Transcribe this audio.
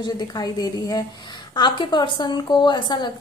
मुझे दिखाई दे रही है। आपके पर्सन को ऐसा लगता